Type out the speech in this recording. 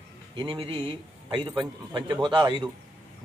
8 5 పంచభూతాలు 5.